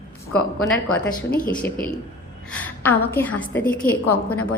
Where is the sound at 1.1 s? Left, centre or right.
Left.